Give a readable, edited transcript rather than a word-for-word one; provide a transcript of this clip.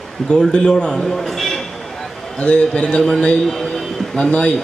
Gold ലോണാണ്. അത് പെരിന്തൽമണ്ണയിൽ നന്നായി.